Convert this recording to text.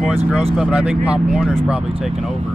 Boys and Girls Club, but I think Pop Warner's probably taken over.